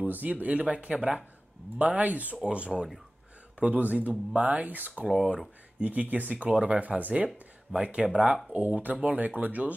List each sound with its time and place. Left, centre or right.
0.0 s speech: right
2.4 s speech: right
3.5 s speech: right
7.7 s speech: right
8.5 s speech: right